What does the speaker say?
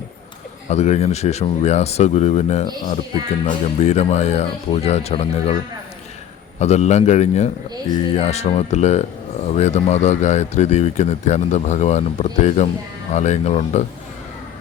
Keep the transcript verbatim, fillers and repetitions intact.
അത് കഴിഞ്ഞതിന് ശേഷം വ്യാസഗുരുവിന് അർപ്പിക്കുന്ന ഗംഭീരമായ പൂജാ ചടങ്ങുകൾ. അതെല്ലാം കഴിഞ്ഞ് ഈ ആശ്രമത്തിലെ വേദമാതാ ഗായത്രി ദേവിക്ക് നിത്യാനന്ദ ഭഗവാനും പ്രത്യേകം ആലയങ്ങളുണ്ട്.